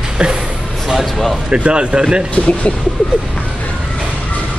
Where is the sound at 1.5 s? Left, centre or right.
Right.